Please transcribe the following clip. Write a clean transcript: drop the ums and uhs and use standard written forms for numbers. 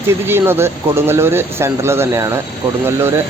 സ്ഥിതി ചെയ്യുന്നത് കൊടുങ്ങല്ലൂർ സെൻട്രൽ തന്നെയാണ്. കൊടുങ്ങല്ലൂർ